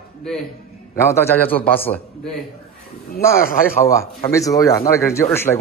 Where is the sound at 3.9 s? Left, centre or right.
Centre.